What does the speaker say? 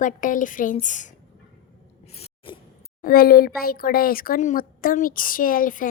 పట్టాలి ఫ్రెండ్స్. వెల్లుల్లిపాయ కూడా వేసుకొని మొత్తం మిక్స్ చేయాలి.